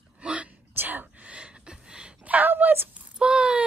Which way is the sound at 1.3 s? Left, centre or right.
Centre.